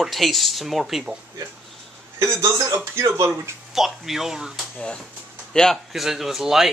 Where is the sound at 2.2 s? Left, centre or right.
Right.